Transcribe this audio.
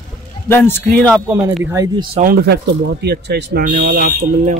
Then screen आपको मैंने दिखाई दी, साउंड इफेक्ट तो बहुत ही अच्छा इसमें आने वाला आपको मिलने।